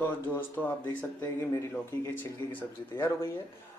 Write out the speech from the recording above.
तो दोस्तों आप देख सकते हैं कि मेरी लौकी के छिलके की सब्ज़ी तैयार हो गई है।